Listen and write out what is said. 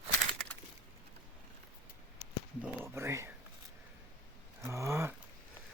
Добрий. А.